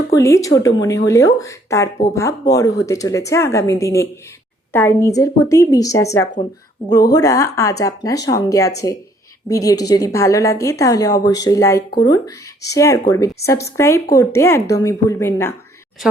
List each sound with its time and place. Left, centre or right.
0.1 s speech: centre